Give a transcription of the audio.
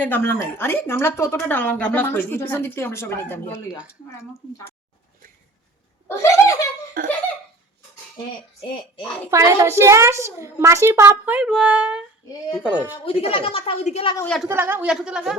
গামলা নাই। আরে গামলা তো অতটা ডাললাম, গামলা কই? পিছন দিক থেকে আমরা সবাই নিতাম। পারে তো শেষ, মাসির পাপ হইব। ওইদিকে লাগা মাথা, ওইদিকে লাগা, ওই আটুতে লাগা, ওই আটুতে লাগা।